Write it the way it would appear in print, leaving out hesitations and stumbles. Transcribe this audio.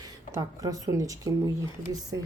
Так, красунечки мої віси.